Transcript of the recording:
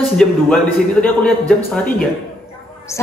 Masih jam 2 di sini, tadi aku lihat jam 2:30.